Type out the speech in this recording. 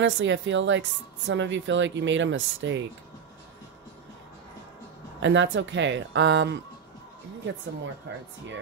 Honestly, I feel like some of you feel like you made a mistake. And that's okay. Let me get some more cards here.